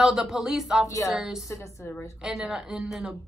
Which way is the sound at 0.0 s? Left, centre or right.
Centre.